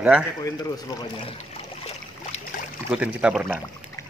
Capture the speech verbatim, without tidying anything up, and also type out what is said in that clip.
Dah. Kepoin terus pokoknya. Ikutin kita berenang.